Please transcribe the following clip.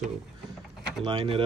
So line it